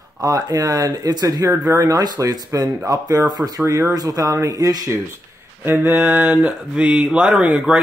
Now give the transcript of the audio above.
And it's adhered very nicely. It's been up there for 3 years without any issues. And then the lettering, a great